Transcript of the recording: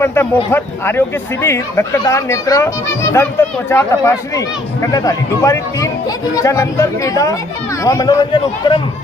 पर्यंत मोफत आरोग्य शिबिर, रक्तदान, नेत्र, दंत, त्वचा तपासणी करण्यात आली. दुपारी 3च्या नंतर क्रीडा व मनोरंजन उपक्रम.